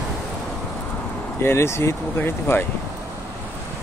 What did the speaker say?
E é nesse ritmo que a gente vai.